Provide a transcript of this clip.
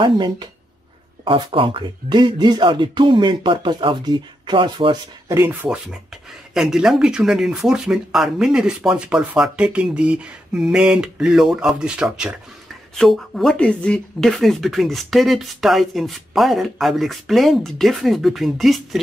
Alignment of concrete. These are the two main purpose of the transverse reinforcement. And the longitudinal reinforcement are mainly responsible for taking the main load of the structure. So what is the difference between the stirrups, ties, and spiral? I will explain the difference between these three.